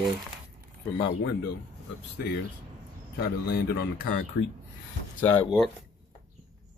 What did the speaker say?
From my window upstairs, try to land it on the concrete sidewalk.